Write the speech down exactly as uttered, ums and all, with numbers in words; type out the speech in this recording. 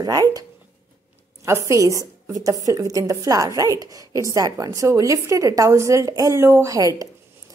Right? A face with the within the flower, right? It's that one. So lifted a tousled yellow head.